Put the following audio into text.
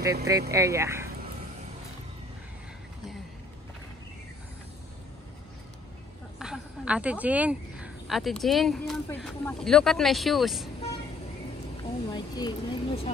Retreat area. Yan. Ate Jean, Ate Jean, look at my shoes. Oh my G.